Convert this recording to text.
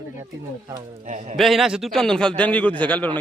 বেহি না দুটো খালি ডেঙ্গি করে দিছে গাল।